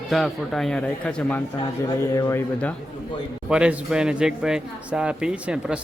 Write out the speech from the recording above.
બધા ફોટા અહીંયા રાખ્યા છે માનતાના જે રહી આવ્યા એ બધા. પરેશભાઈ અને જેકભાઈ ચા પી છે.